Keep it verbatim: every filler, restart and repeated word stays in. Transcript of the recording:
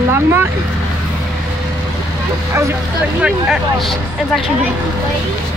Longmont. It's actually.